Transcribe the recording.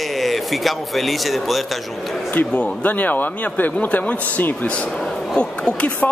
Ficamos felizes de poder estar juntos. Que bom. Daniel, a minha pergunta é muito simples. O que falta?